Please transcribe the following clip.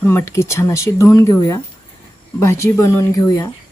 मटकी छान अशी धुवून घेऊया, भाजी बनवून घेऊया.